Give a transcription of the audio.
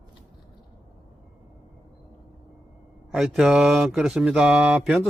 하여튼 그렇습니다. 변도.